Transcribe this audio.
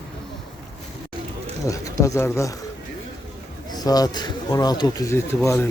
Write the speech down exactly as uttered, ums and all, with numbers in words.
Evet, pazarda saat on altı otuz itibariyle.